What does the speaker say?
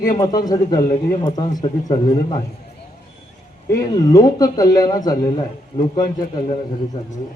हे मतांसाठी चाललंय की हे मतांसाठी चाललेलं नाही, हे लोककल्याणा चाललेलं आहे, लोकांच्या कल्याणासाठी चाललेलं आहे.